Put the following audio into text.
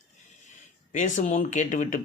பேசும் முன் கேட்டுவிட்டு.